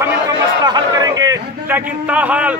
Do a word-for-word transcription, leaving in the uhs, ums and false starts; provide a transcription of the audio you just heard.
हम इनका मसला हल करेंगे, लेकिन ताहाल।